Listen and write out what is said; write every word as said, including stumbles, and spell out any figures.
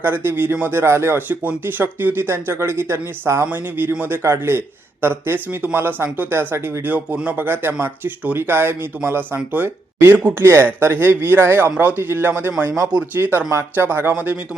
प्रकारे ते विहिरीमध्ये राहिले, अशी कोणती शक्ती होती त्यांच्याकडे की त्यांनी सहा महिने विहिरीमध्ये काढले, तर तेच मी तुम्हाला सांगतो. त्यासाठी व्हिडिओ पूर्ण बघा. त्या मागची स्टोरी काय आहे मी तुम्हाला सांगतोय. विहीर कुठली आहे? तर हे विहीर आहे अमरावती जिल्ह्यामध्ये महिमापूरची. तर मागच्या भागामध्ये मी तुम्हाला.